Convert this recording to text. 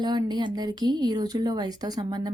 Hello అండి అందరికీ. ఈ రోజుల్లో వయసుతో సంబంధం